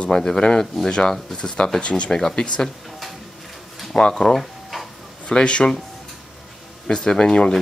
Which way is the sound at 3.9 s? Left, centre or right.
Centre.